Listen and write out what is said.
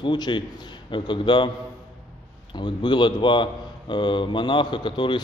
Случай, когда вот было два монаха, которые